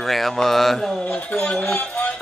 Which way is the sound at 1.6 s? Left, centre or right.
Left.